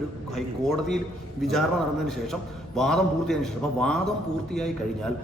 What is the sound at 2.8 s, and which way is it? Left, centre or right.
A man's voice, centre.